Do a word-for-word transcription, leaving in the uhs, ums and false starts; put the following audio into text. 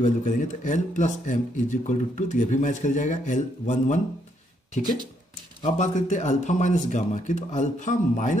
Value करेंगे तो L plus M is equal to two, तो ये भी मैच कर जाएगा L one one, ठीक है। अब बात करते हैं alpha minus gamma की, तो अल्फा माइनस।